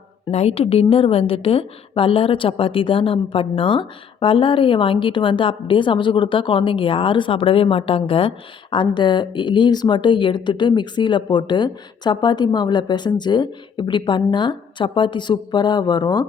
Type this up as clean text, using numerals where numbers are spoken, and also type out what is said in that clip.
Night dinner வந்துட்டு வல்லாரை சப்பாத்தி தான் நம்ம பண்ணோம். வல்லாரையை வாங்கிட்டு வந்து அப்படியே சமைச்சு கொடுத்தா குழந்தைங்க யாரும் சாப்பிடவே மாட்டாங்க. அந்த லீவ்ஸ் மட்டும் எடுத்துகிட்டு மிக்சியில் போட்டு சப்பாத்தி மாவில் பிசைஞ்சு இப்படி பண்ணால் சப்பாத்தி சூப்பராக வரும்.